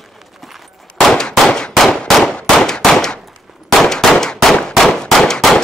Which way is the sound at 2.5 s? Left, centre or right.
Centre.